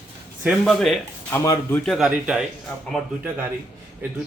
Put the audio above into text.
সেমভাবে আমার দুইটা গাড়ি, এই দুইটা।